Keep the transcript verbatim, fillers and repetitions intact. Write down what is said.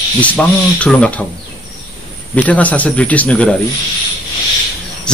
बेसेबां थुलुंगाथाव। बिथाङा सासे ब्रिटिश नोगोरारि।